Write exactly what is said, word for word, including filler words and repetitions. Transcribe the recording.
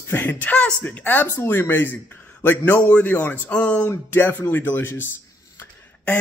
Fantastic. Absolutely amazing. Like, noteworthy on its own. Definitely delicious.